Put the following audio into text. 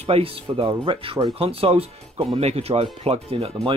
Space for the retro consoles. Got my Mega Drive plugged in at the moment.